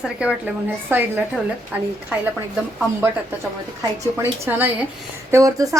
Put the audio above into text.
सारखे वाटले म्हणून हे साईडला ठेवलेत आणि खायला पण एकदम आंबट आहेत, त्याच्यामुळे ते खायची पण इच्छा नाही आहे. ते वरचं.